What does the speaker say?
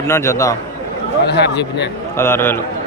జత? 16 చెప్పిన. 16,000.